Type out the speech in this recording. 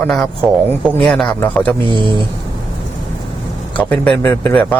นะครับของพวกเนี้ยนะครับนะเขาจะมี เขาเป็นแบบว่า